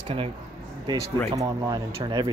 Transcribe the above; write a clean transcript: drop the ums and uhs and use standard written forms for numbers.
Going to basically come online and turn everything.